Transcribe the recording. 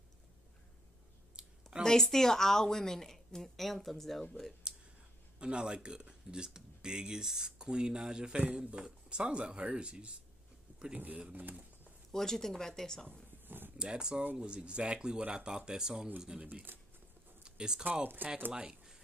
They still all women anthems though, but I'm not like just the biggest Queen Naija fan, but songs I've heard, she's pretty good. I mean, what'd you think about that song? That song was exactly what I thought that song was gonna be. It's called Pack Light.